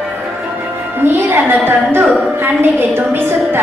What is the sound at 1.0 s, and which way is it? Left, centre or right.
Music, right.